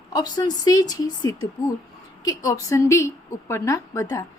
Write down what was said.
Option C છે સિદ્ધપુર કે option D ઉપરના બધા.